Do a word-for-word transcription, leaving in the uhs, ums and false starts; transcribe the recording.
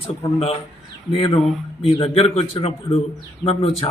నేను మీ దగ్గరకు వచ్చినప్పుడు నన్ను.